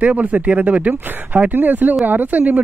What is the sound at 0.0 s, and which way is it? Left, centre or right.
Speech, right.